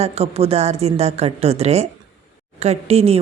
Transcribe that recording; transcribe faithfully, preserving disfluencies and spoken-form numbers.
ಕಪ್ಪು ದಾರದಿಂದ ಕಟ್ಟಿದ್ರೆ ಕಟ್ಟಿ ನೀವು.